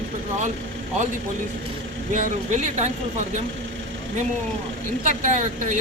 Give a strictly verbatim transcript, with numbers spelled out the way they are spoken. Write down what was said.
Inspector, all all the police, we are very thankful for them. మేము ఇంత.